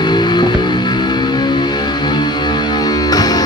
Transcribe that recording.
(no speech)